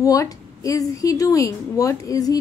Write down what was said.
What is he doing? What is he